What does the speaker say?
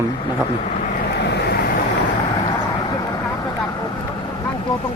นะครับ นั่งตัวตรง